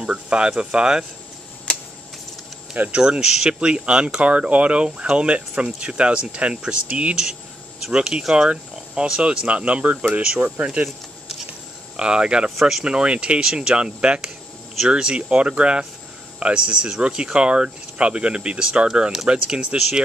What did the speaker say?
Numbered 5 of 5. Got Jordan Shipley on-card auto helmet from 2010 Prestige. It's rookie card also. It's not numbered, but it is short printed. I got a freshman orientation, John Beck jersey autograph. This is his rookie card. He's probably going to be the starter on the Redskins this year.